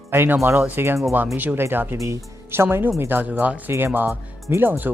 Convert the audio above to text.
အဲဒီနောက်မှာတော့ဆေးခန်းကိုပါမီးရှို့လိုက်တာဖြစ်ပြီးရှောင်မိုင်တို့မိသားစုကဆေးခန်းမှာမီးလောင်ဆို